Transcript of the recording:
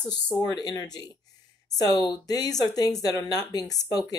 Of sword energy. So these are things that are not being spoken.